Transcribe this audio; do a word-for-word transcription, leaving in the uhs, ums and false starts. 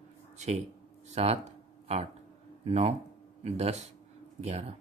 छः, सात, आठ, नौ, दस, ग्यारह।